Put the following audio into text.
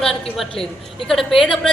ఇవ్వట్లేదు. ఇక్కడ పేద